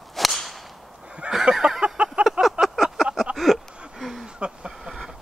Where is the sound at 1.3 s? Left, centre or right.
Centre.